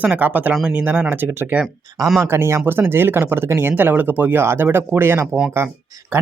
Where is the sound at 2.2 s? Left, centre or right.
Right.